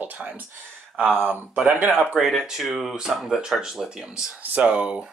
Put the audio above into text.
Times. But I'm going to upgrade it to something that charges lithiums. So.